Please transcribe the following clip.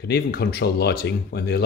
Can even control lighting when the